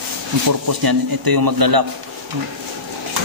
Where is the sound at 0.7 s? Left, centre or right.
Right.